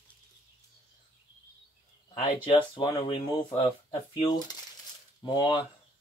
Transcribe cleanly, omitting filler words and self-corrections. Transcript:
I just want to remove a few more